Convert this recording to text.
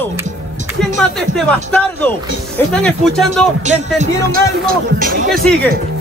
¿Quién mata a este bastardo? ¿Están escuchando? ¿Le entendieron algo? ¿Y qué sigue?